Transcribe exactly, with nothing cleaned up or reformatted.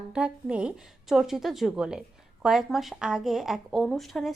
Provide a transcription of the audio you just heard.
ডাক নেই চর্চিত যুগলের। কয়েক মাস আগে এক অনুষ্ঠানে।